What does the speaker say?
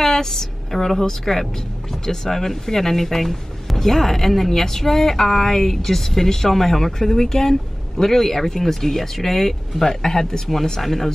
I wrote a whole script just so I wouldn't forget anything. Yeah, and then yesterday I just finished all my homework for the weekend. Literally everything was due yesterday, but I had this one assignment that was